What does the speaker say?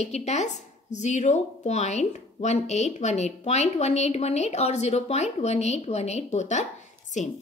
Take it as 0.1818, 0.1818 or 0.1818, both are same.